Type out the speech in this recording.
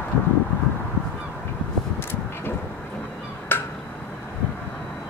(no speech)